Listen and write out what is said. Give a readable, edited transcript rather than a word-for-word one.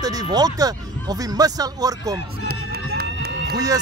Die wolke of die mis sal oorkom. Goeie.